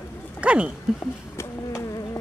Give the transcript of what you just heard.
Kani.